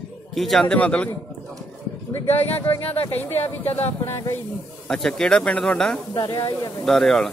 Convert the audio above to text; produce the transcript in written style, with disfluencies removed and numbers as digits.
کی چاہندے مطلب؟ وی گلیاں گولیاں دا کہندے آ وی چلو اپنا کوئی۔ اچھا، کیہڑا پنڈ تہاڈا؟ دریا ہی آ۔ داریوال۔